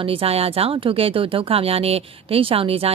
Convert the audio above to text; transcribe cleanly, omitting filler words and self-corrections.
နေကြရကြောင်း၊ ထိုကဲ့သို့ဒုက္ခများနှင့်တိမ်းရှောင်နေကြ